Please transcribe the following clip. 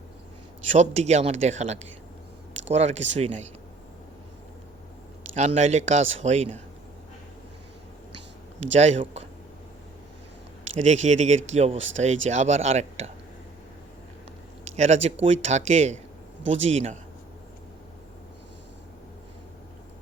সব দিকে আমার দেখা লাগে, করার কিছুই নাই, আর নাইলে কাজ হয় না। যাই হোক, দেখি এদিকের কি অবস্থা। এই যে আবার আরেকটা, এরা যে কই থাকে বুঝি না।